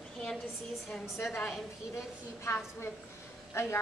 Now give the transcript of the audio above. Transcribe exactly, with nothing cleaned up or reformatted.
Hand to seize him, so that impeded he passed with a yard.